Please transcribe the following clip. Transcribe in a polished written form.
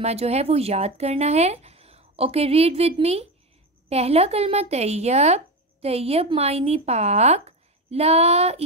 जो है वो याद करना है। Okay, read with me. पहला कलमा तैयब, तैयब मायनी पाक, ला।